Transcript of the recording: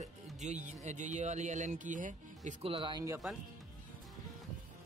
जो ये वाली एलन की है इसको लगाएंगे अपन।